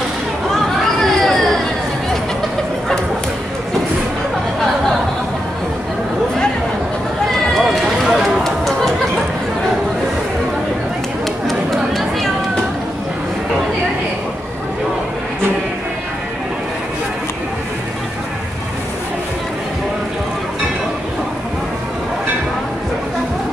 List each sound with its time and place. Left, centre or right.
0.9 s children playing: centre
7.2 s run: centre
11.4 s chatter: centre